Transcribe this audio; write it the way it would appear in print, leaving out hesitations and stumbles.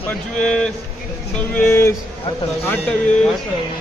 25, 26, 28.